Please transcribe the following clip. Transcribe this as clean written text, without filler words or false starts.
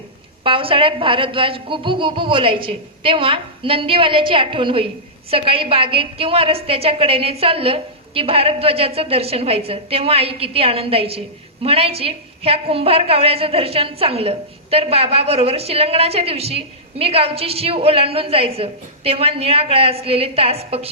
पावसाळ्यात भारद्वाज गुबू गुबू बोलायचे तेव्हा नंदीवाल्याची आठवण होई. सकाळी बागेत किंवा रस्त्याच्या कडेने चाललं की भारद्वाजाचं दर्शन व्हायचं, तेव्हा आई किती आनंदायची. म्हणायची, ह्या कुंभार कावळ्याचं दर्शन चांगलं. तर बाबा बरोबर शिलंगणाच्या दिवशी मी गावची शिव ओलांडून जायचं तेव्हा निळा गळा असलेले तास पक्षी.